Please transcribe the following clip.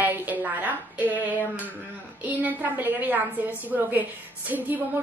Lei e Lara. E in entrambe le gravidanze vi assicuro che sentivo molto